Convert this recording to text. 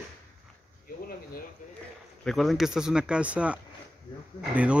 Recuerden que esta es una casa de dos.